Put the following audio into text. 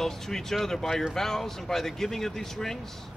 To each other by your vows and by the giving of these rings.